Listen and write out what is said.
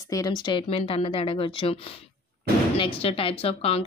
Theorem statement అన్నది అడగొచ్చు. Next types of